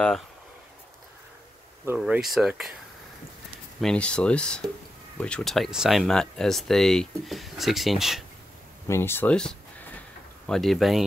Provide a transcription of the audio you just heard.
Little recirc mini sluice, which will take the same mat as the 6-inch mini sluice. Idea being